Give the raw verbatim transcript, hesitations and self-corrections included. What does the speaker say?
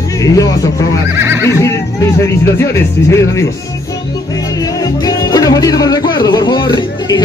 Y yo a Mis, mis felicitaciones, mis queridos amigos. Una fotito para el recuerdo, por favor.